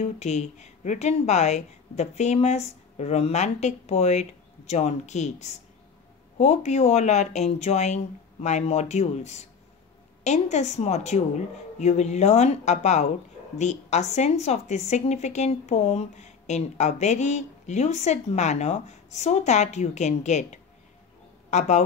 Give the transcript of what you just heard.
Beauty, written by the famous romantic poet John Keats. Hope you all are enjoying my modules. In this module, you will learn about the essence of the significant poem in a very lucid manner so that you can get about.